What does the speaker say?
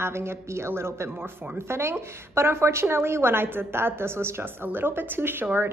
Having it be a little bit more form-fitting. But unfortunately, when I did that, this was just a little bit too short.